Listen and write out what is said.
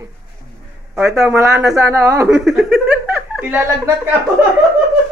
Oh, ito, malana sana, oh. Tilalagnat ka.